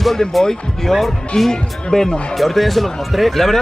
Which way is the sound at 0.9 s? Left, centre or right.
Centre.